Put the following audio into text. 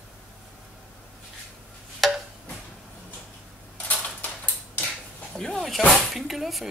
Ja, ich habe auch pinke Löffel.